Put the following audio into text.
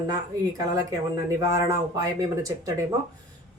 ఈ కళలకు ఏమన్నా నివారణ ఉపాయం ఏమన్నా చెప్తాడేమో.